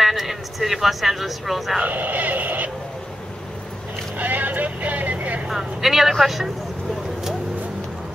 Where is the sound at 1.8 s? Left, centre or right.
Right.